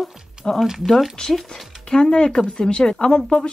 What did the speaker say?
Aa, 4 çift kendi ayakkabısıymış, evet. Ama bu pabuç.